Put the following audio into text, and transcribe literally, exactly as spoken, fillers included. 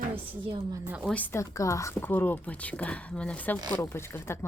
Ось є в мене ось така коробочка. У мене все в коробочках. Так.